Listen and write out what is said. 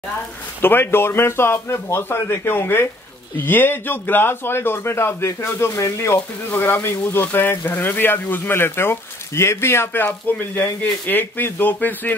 तो भाई डोरमेट्स तो आपने बहुत सारे देखे होंगे। ये जो ग्लास वाले डोरमेट आप देख रहे हो जो मेनली ऑफिस वगैरह में यूज होते हैं, घर में भी आप यूज में लेते हो, ये भी यहाँ पे आपको मिल जाएंगे। एक पीस दो पीस ही।